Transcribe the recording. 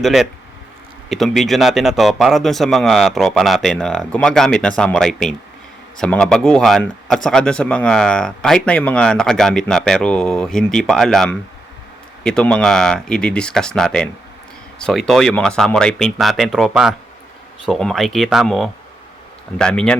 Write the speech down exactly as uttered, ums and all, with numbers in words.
Ulit, itong video natin na to para dun sa mga tropa natin na gumagamit ng Samurai Paint. Sa mga baguhan at saka dun sa mga kahit na yung mga nakagamit na pero hindi pa alam itong mga i-discuss natin. So ito yung mga Samurai Paint natin, tropa. So kung makikita mo, ang dami niyan.